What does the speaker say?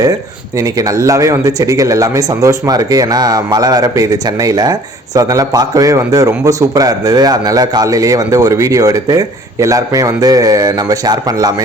இன்றைக்கி நல்லாவே வந்து செடிகள் எல்லாமே சந்தோஷமாக இருக்குது. ஏன்னா மழை வேறு பெய்யுது சென்னையில். ஸோ அதனால் பார்க்கவே வந்து ரொம்ப சூப்பராக இருந்தது. அதனால் காலையிலேயே வந்து ஒரு வீடியோ எடுத்து எல்லாருக்குமே வந்து நம்ம ஷேர் பண்ணலாமே.